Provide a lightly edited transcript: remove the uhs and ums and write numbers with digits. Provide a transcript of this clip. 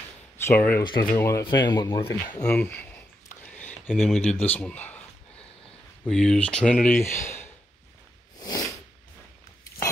Sorry, I was trying to figure out why that fan wasn't working. And then we did this one. We used Trinity.